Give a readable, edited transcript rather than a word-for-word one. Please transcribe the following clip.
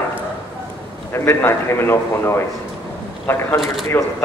At midnight came an awful noise, like 100 peals of